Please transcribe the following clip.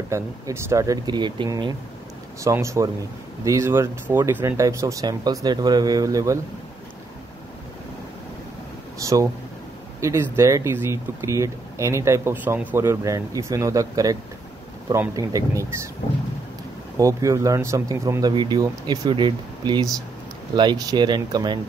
Button, it started creating me songs for me. These were four different types of samples that were available. So it is that easy to create any type of song for your brand if you know the correct prompting techniques. Hope you have learned something from the video. If you did, please like, share and comment.